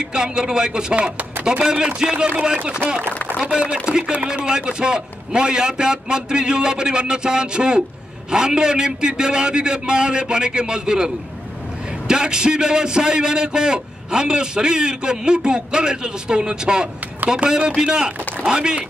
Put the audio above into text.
काम गर्नुभएको छ, तपाईहरुले जे गर्नुभएको छ तपाईहरुले ठिक गरिरहनु भएको छ। म यातायात मन्त्रीज्यूलाई पनि भन्न चाहन्छु, हाम्रो निम्ति देवाधिदेव महादेव भनेकै मजदुरहरू, ट्याक्सी व्यवसायी भनेको हाम्रो शरीरको मुटु कलेजो जस्तो हुनुहुन्छ। तपाईहरु बिना हामी।